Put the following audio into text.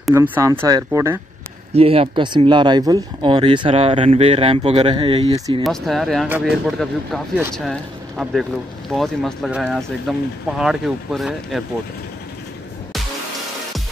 एकदम शांत सा एयरपोर्ट है। ये है आपका शिमला अराइवल और ये सारा रनवे रैंप वगैरह है, यही है सीन। मस्त है यार, यहाँ का भी एयरपोर्ट का व्यू काफ़ी अच्छा है, आप देख लो, बहुत ही मस्त लग रहा है यहाँ से, एकदम पहाड़ के ऊपर है एयरपोर्ट।